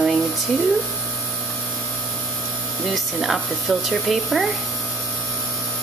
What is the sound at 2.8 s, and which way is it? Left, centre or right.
Speech, centre.